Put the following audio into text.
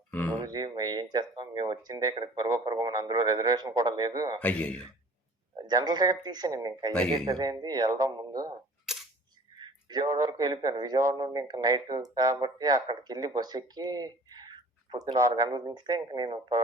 గురూజీ మేము ఏం చేస్తాం, మేము వచ్చిందే ఇక్కడికి పరుగు పరుగుమని, అందులో రిజర్వేషన్ కూడా లేదు. అయ్యయ్యో! General ticket తీసానండి. ఇంకా ఏదైతే అయ్యయ్యో! అదైంది, వెళ్దాం ముందు. విజయవాడ వరకు వెళ్ళిపోయాను. విజయవాడ నుండి ఇంకా నైట్ కాబట్టి అక్కడికి వెళ్ళి బస్సు ఎక్కి పొద్దున్న 6 గంటలు దించితే ఇంక నేను.